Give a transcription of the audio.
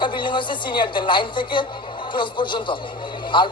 Building হচ্ছে সিনিয়রদের 9 থেকে 12 পর্যন্ত। আর।